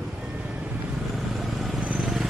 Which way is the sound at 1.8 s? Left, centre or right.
Centre.